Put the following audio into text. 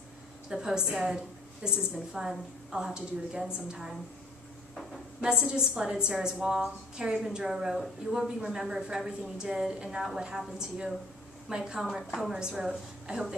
The post said, "This has been fun. I'll have to do it again sometime." Messages flooded Sarah's wall. Carrie Bendrow wrote, "You will be remembered for everything you did and not what happened to you." Mike Comers wrote, "I hope they